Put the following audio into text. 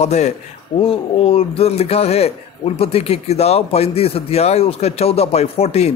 पद है। वो उधर लिखा है उत्पत्ति की किताब 35 अध्याय उसका 14 14।